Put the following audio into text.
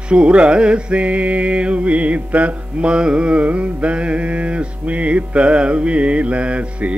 సురసేవిత మందస్మిత విలసి.